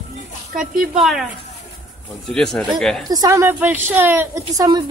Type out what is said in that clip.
Капибара. Интересная такая. Это самая большая, это самый.